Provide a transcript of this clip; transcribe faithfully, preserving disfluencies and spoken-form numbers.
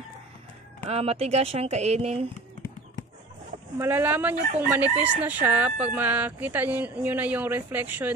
Uh, matigas siyang kainin. Malalaman nyo pong manipis na siya pag makita nyo na yung reflection.